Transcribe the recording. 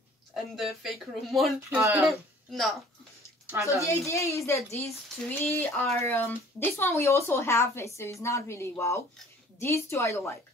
And the fake room one. No. So the idea is that these three are, this one we also have, so it's not really wow. These two I don't like.